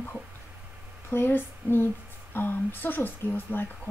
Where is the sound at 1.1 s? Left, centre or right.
Left.